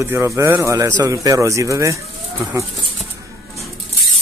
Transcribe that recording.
Dîro bir, wele sokin pê rozî bibe.